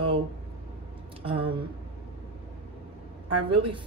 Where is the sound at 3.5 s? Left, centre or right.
Centre.